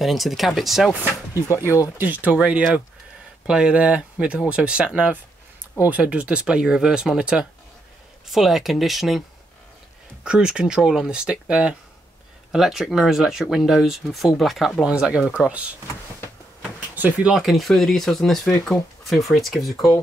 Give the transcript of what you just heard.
Then into the cab itself, you've got your digital radio player there with also sat-nav. Also does display your reverse monitor, full air conditioning, cruise control on the stick there, electric mirrors, electric windows, and full blackout blinds that go across. So if you'd like any further details on this vehicle, feel free to give us a call.